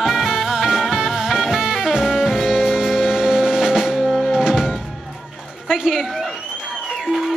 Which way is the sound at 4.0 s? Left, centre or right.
Centre.